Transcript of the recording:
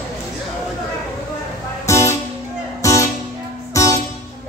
Yeah, I like that.